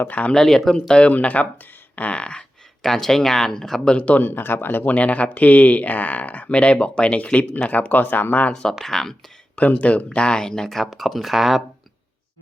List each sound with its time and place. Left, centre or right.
0.1 s speech: left
0.3 s speech: centre
2.8 s speech: centre
3.9 s speech: left
4.3 s speech: left
4.9 s speech: left
8.8 s speech: centre
9.6 s speech: left; by 11.6 s centre